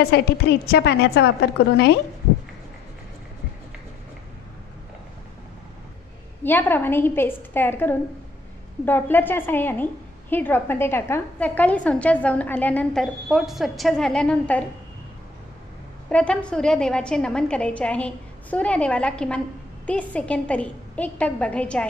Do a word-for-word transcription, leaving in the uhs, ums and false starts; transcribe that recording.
त्यासाठी फ्रीजच्या पाण्याचा वापर करू नये. याप्रमाणे ही पेस्ट तयार करून ड्रॉपलरच्या साहाय्याने ही ड्रॉपमध्ये टाका. सकाळी शौचास जाऊन आल्यानंतर पोट स्वच्छ झाल्यानंतर प्रथम सूर्यदेवाचे नमन करायचे आहे. सूर्यदेवाला किमान तीस सेकंद तरी एकटक बघायचे आहे.